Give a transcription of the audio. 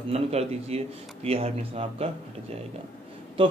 None कर दीजिए, तो ये हाइफनेशन आपका हट जाएगा। तो।